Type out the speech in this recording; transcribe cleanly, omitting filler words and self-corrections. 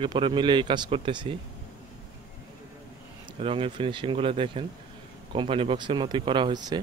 পরে মিলে এই কাজ করতেছি। রঙের ফিনিশিংগুলো দেখেন, কোম্পানি বক্সের মতোই করা হয়েছে।